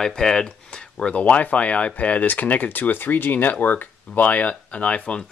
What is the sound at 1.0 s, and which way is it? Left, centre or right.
Speech, left.